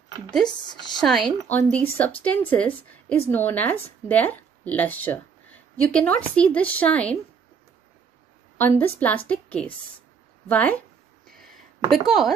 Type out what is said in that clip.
This shine on these substances is known as their lustre. You cannot see this shine on this plastic case. Why? Because